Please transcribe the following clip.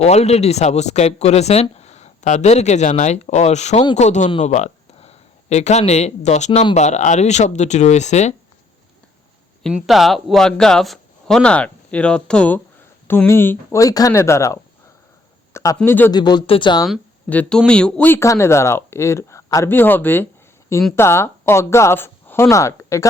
Already subscribe করেছেন তাদেরকে জানাই অসংখ্য ধন্যবাদ। এখানে 10 নম্বর আরবি শব্দটি রয়েছে ইনতা ওয়াগাফ হোনাক, এর অর্থ তুমি ওইখানে দাঁড়াও। আপনি যদি বলতে চান যে তুমি ওইখানে দাঁড়াও, এর আরবি হবে ইনতা ওয়াগাফ হোনাক।